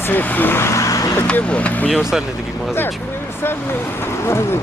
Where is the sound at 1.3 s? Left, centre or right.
Centre.